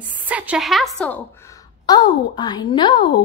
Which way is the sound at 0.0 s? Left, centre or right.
Centre.